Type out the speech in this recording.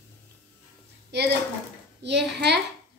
ये देखो, ये है।